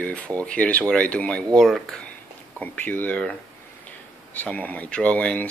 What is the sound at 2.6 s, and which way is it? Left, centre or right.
Speech, left.